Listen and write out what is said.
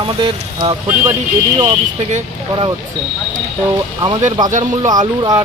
আমাদের Kharibari ADO office থেকে করা হচ্ছে। তো আমাদের বাজার মূল্য আলুর আর